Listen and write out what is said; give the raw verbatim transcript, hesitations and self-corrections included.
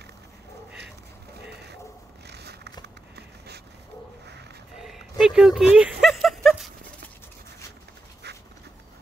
Hey, Kookie.